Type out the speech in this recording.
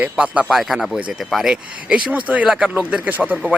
পাতলা পায়খানা বয়ে যেতে পারে। এই সমস্ত এলাকার লোকদেরকে সতর্কবাণী।